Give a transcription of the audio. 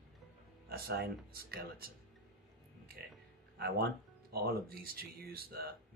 Assign skeleton. Okay, I want all of these to use the